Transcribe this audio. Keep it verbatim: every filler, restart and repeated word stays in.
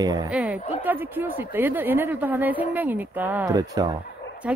예. 예, 끝까지 키울 수 있다. 얘들, 얘네들도 하나의 생명이니까. 그렇죠. 자기.